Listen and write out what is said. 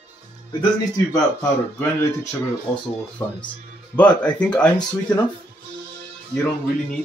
It doesn't need to be powdered. Granulated sugar also works fine. But I think I'm sweet enough. You don't really need.